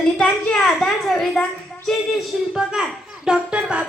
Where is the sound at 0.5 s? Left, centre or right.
Centre.